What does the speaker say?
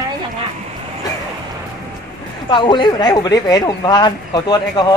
อย่างอะ ว่าอู้เลยบ่ได้ ผมบ่ได้เป๋น ผมผ่าน เขาตรวจแอลกอฮอล์